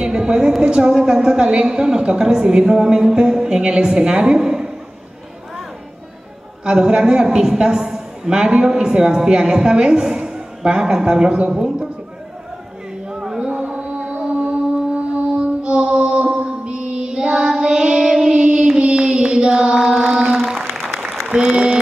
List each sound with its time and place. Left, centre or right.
0.0 s a sound: centre
0.6 s a woman's voice: right
6.6 s a woman's voice: right
13.1 s a sound: centre
13.5 s music: right
16.4 s child singing: right
20.3 s applause: centre; by 21.7 s right